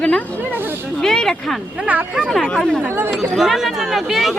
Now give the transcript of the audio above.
না, বিয়েরা খান না, খান না, খান না, না না না, বিয়ে।